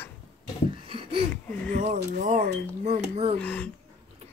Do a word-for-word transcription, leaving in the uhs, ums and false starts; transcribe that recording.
Roar, roar, murr, murr.